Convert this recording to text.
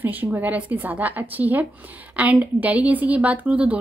Finishing वगैरह इसकी ज़्यादा अच्छी है। एंड डेलिकेसी की बात करूँ तो दोनों।